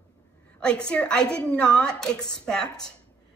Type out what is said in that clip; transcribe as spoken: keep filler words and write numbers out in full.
Like, seriously, I did not expect.